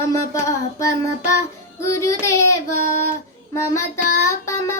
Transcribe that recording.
മമ പാപമ പ ഗുരുദേവ മമ താപമ.